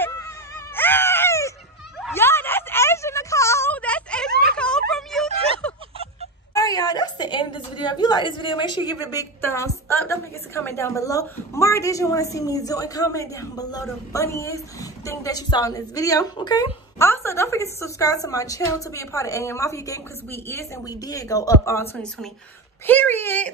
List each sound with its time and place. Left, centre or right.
0.7 s wail: centre
2.0 s a sound: centre
6.5 s a woman's voice: centre